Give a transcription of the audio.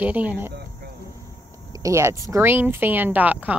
Get in it. Yeah, it's greenfin.com.